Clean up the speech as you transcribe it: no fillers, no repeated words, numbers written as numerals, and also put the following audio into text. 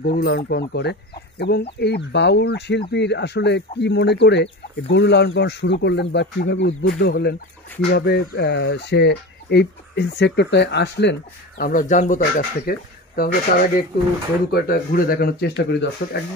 গরু লালন পালন করে এবং এই বাউল শিল্পীর আসলে কি মনে করে গরু লালন পালন শুরু করলেন বা কিভাবে উদ্বুদ্ধ হলেন, কিভাবে সে এই সেক্টরটায় আসলেন, আমরা জানবো তার কাছ থেকে। তো আমরা তার আগে একটু গরু কয়টা ঘুরে দেখানোর চেষ্টা করি দর্শক।